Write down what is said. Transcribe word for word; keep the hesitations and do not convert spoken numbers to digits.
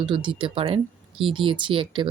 দুধ দিতে পারেন। ঘি দিয়েছি এক টেবিল।